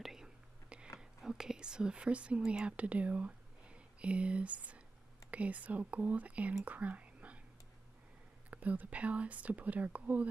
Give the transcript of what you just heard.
Okay, so the first thing we have to do is, okay, so gold and crime. Build a palace to put our gold.